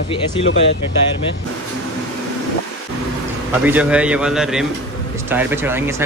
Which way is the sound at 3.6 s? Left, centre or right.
Centre.